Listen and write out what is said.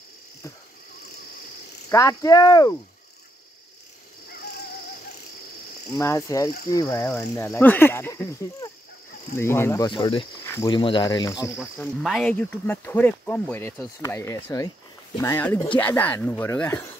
काट्यौ माछा के भयो भन्ने होला। यहीँ बस छोड्दै भोलि म झारेर ल्याउँछु। माया युट्युबमा थोरै कम भइरहेछ जस्तो लागिरहेछ है, माया अलिक ज्यादा हान्नु पऱ्यो क्या।